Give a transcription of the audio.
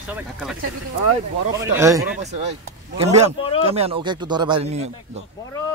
এই Cambrian, Cambrian, ওকে একটু ধরে বাইরে নিয়ে দাও।